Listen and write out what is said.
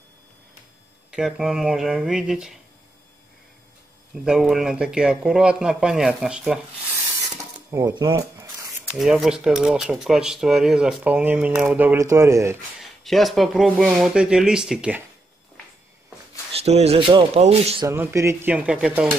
Как мы можем видеть, довольно-таки аккуратно. Понятно, что вот, но я бы сказал, что качество реза вполне меня удовлетворяет. Сейчас попробуем вот эти листики. Что из этого получится, но перед тем, как это